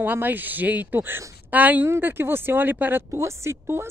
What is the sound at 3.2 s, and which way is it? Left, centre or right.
Speech, right.